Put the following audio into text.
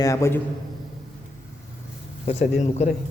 આ બાજુ વરસાદી કરે.